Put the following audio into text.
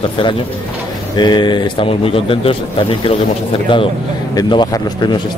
Tercer año. Estamos muy contentos. También creo que hemos acertado en no bajar los premios.